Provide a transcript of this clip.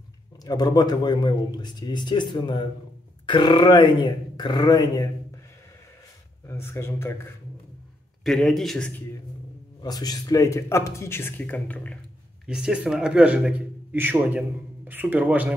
обрабатываемой области. Естественно, крайне, крайне, скажем так, периодически осуществляете оптический контроль. Естественно, опять же таки, еще один супер важный